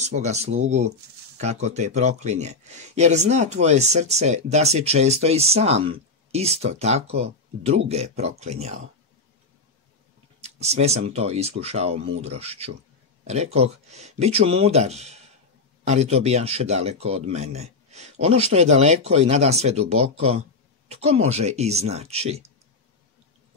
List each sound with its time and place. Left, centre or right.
0.0 s speech: centre
10.4 s speech: centre